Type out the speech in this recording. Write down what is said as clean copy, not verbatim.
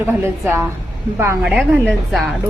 घालत जा, बांगड्या घालत जा.